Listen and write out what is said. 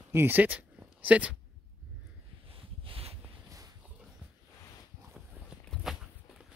You sit. Sit.